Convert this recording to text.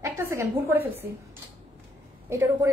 একটা সেকেন্ড, ভুল করে ফেলছি, এটার উপরে।